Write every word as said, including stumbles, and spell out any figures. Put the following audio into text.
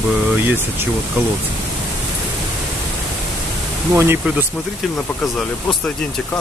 Есть от чего отколоться. Ну, они предусмотрительно показали. Просто оденьте каску.